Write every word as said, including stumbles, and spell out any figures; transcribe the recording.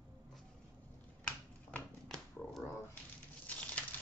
Provorov.